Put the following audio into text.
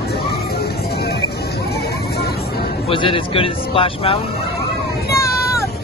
Was it as good as Splash Mountain? No!